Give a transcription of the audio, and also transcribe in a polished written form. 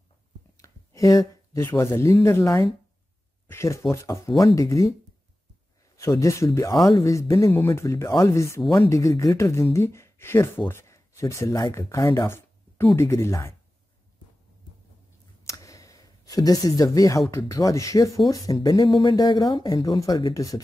Here this was a linear line, shear force of 1 degree. So this will be always, bending moment will be always 1 degree greater than the shear force. So it's like a kind of 2 degree line. So this is the way how to draw the shear force and bending moment diagram, and don't forget to subscribe.